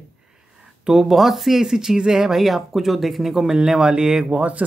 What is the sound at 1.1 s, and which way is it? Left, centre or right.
Speech, centre.